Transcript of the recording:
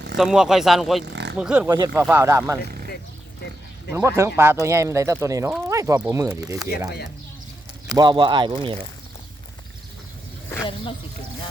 สมัวข่อยสั่นข่อยมื้อคืนข่อยเฮ็ดฟ้าวๆด้ามมัน มันบ่ถึงปลาตัวใหญ่มันได้แต่ตัวนี้น้อยกว่าบ่มือนี่เด้เจราม บ่อ้ายบ่มีหรอก เพื่อนมันสิขึ้นยา